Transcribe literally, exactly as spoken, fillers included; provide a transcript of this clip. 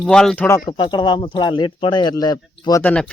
બોલ થોડોક પકડવામાં થોડા લેટ પડે એટલે પોતાને.